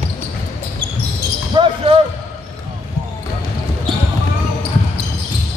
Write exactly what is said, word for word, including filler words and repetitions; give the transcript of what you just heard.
Pressure.